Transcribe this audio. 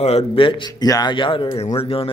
Bitch. Yeah, I got her, and we're gonna.